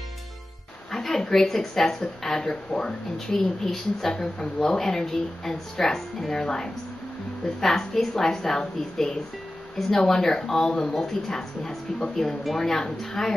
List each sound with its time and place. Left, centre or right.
0.9 s a woman's voice: centre
6.4 s a woman's voice: centre